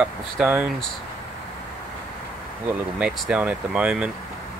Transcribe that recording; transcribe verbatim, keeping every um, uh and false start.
Couple of stones. We've got little mats down at the moment.